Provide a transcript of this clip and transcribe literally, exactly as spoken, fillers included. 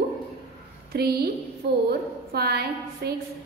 Three, four, five, six.